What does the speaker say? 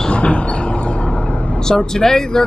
So today they're